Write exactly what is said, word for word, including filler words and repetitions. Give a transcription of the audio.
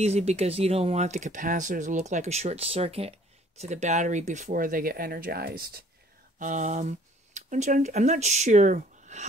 Easy because you don't want the capacitors to look like a short circuit to the battery before they get energized. Um, I'm not sure.